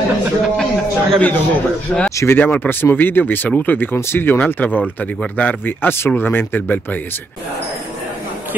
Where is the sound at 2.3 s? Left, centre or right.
Left.